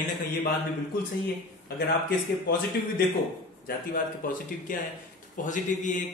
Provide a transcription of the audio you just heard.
ना कहीं ये बात भी बिल्कुल सही है। अगर आपके इसके पॉजिटिव भी देखो, जातिवाद के पॉजिटिव क्या है, तो पॉजिटिव ये।